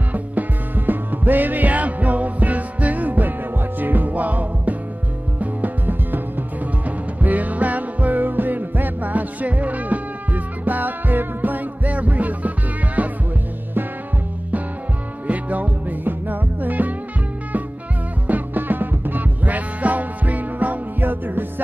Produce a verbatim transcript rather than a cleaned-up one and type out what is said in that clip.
Baby, I'm yours, just do with me what you want. Been around the world and I've had my share. Just about everything there is, but I swear it don't mean nothing. The grass is always greener on the other side.